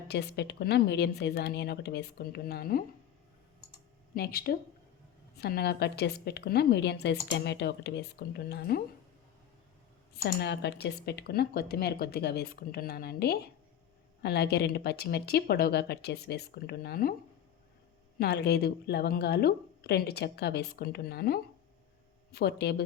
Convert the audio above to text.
చేసి పెట్టుకున్న medium size onion ఒకటి వేసుకుంటున్నాను. నెక్స్ట్ సన్నగా కట్ చేసి పెట్టుకున్న medium size tomato ఒకటి వేసుకుంటున్నాను. సన్నగా కట్ చేసి పెట్టుకున్న కొత్తిమీర కొద్దిగా వేసుకుంటున్నానండి. అలాగే 2 పచ్చిమిర్చి పొడవుగా కట్ చేసి వేసుకుంటున్నాను. 4-5 లవంగాలు, 2 చెక్క వేసుకుంటున్నాను. 4 టేబుల్.